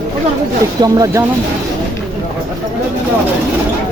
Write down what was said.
একটু আমরা জানাম।